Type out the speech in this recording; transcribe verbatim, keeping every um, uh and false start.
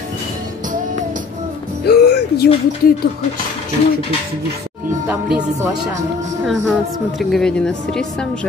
Я вот это хочу. Что ты сидишь? Там Лиза с овощами. Ага, смотри, говядина с рисом.